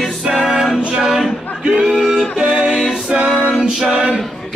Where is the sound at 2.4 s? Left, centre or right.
Right.